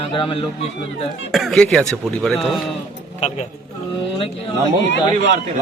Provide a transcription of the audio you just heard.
গ্রামের লোক গিয়েছিল দুটা। কে কে আছে পরিবারে তোমার? অনেকে।